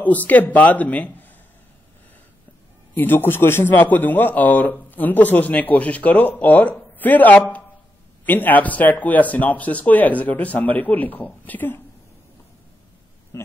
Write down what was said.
उसके बाद में ये जो कुछ क्वेश्चंस मैं आपको दूंगा और उनको सोचने की कोशिश करो और फिर आप इन एब्स्ट्रैक्ट को या सिनॉप्सिस को या एग्जीक्यूटिव समरी को लिखो, ठीक है।